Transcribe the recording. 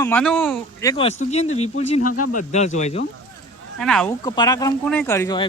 મને એક વસ્તુ કહીએ ને તો વિપુલજી હકા બધા જ હોય છે અને આવું પરાક્રમ કોને કર્યું હોય?